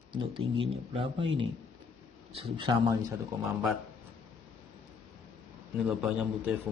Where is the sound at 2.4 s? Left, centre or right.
Centre.